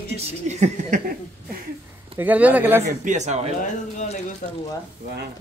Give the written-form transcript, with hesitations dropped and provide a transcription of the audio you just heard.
Es que él piensa que las empieza a bailar. No, a esos no le gusta jugar.